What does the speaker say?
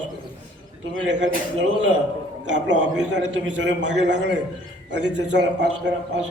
तुम्ही एखादी कळवलं का आपलं ऑफिस आणि तुम्ही सगळे मागे लागले, आधी ते चला पास करा, पास.